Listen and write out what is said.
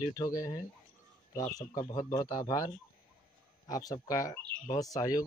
हो गए हैं। तो आप सबका बहुत बहुत आभार, आप सबका बहुत सहयोग।